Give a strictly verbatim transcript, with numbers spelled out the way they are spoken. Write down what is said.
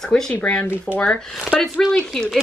Squishy brand before, but it's really cute.